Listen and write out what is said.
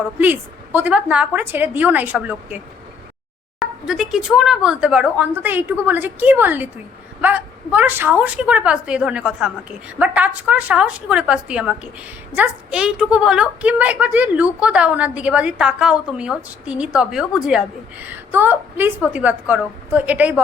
Please প্রতিবাদ না করে ছেড়ে দিও না এইসব লোককে। যদি কিছুও না বলতে পারো, অন্তত এইটুকু বলে যে কী বললি তুই, বা বলো সাহস কী করে পাস তুই এ ধরনের কথা আমাকে, বা টাচ করার সাহস কী করে পাস তুই আমাকে, জাস্ট এইটুকু বলো। কিংবা একবার যদি লুকও দাও ওনার দিকে, বা যদি তাকাও তুমিও, তিনি তবেও বুঝে যাবে। তো প্লিজ প্রতিবাদ করো। তো এটাই।